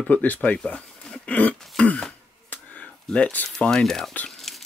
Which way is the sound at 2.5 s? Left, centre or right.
Left.